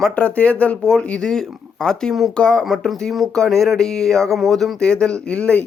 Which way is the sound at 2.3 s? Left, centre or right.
Centre.